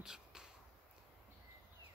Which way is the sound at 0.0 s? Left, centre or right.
Centre.